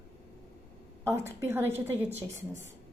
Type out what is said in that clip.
Artık bir harekete geçeceksiniz.